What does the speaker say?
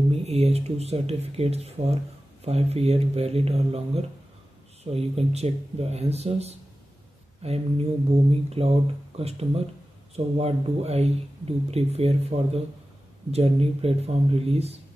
Boomi AS2 certificates for 5 years valid or longer? So you can check the answers. I am new Boomi Cloud customer. So what do I do prepare for the journey platform release?